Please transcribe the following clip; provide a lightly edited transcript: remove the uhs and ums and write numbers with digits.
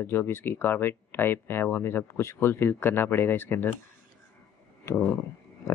जो भी इसकी कार्रवाई टाइप है वो हमें सब कुछ फुलफिल करना पड़ेगा इसके अंदर। तो।